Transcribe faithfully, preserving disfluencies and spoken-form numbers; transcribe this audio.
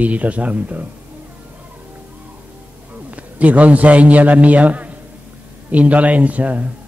Spirito Santo. Ti consegno la mia indolenza.